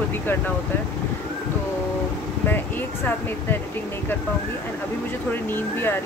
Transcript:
खुद ही करना होता है, तो मैं एक साथ में इतना एडिटिंग नहीं कर पाऊँगी। एंड अभी मुझे थोड़ी नींद भी आ रही।